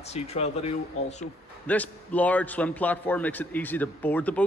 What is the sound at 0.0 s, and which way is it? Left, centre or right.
Speech, left.